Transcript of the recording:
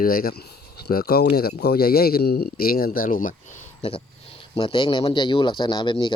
รื่อยๆครับเผื่อเก้าเนี่ยครับเก้าใหญ่ๆขึ้นเองอัตโนมัตินะครับ เมื่อแตงเนี่ยมันจะอยู่ลักษณะแบบนี้ครับ